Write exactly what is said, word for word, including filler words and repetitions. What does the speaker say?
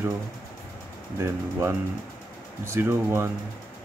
Then one zero one.